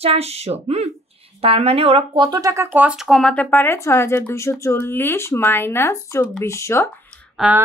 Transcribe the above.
400। তার মানে ওরা কত টাকা কস্ট কমাতে পারে? 6240 মাইনাস 2400।